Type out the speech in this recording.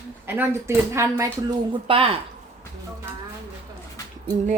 ไอ้นอนจะตื่นทันไหมคุณลุงคุณป้า อืม